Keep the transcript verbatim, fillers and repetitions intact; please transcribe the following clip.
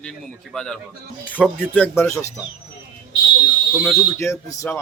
নিম্নমুখী বাজার হবে। সবজি তো একবারে সস্তা, টমেটো বিকে খুচরা।